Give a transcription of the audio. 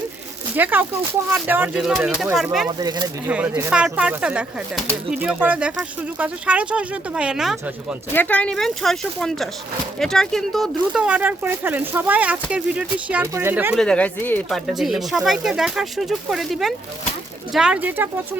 যে কাউকে উপহার দেওয়ার জন্য নিতে পারবেন। আমাদের এখানে ভিডিও করে দেখে পারটা দেখা দেন, ভিডিও করে দেখার সুযোগ আছে। 650 তো ভাইয়া না? 650। যেটাই নেবেন 650। এটা কিন্তু দ্রুত অর্ডার করে ফেলেন সবাই। আজকের ভিডিওটি শেয়ার করে দিবেন, খুলে দেখাইছি এই পার্টটা দেখলে সবাইকে দেখার সুযোগ করে দিবেন, যার যেটা পছন্দ।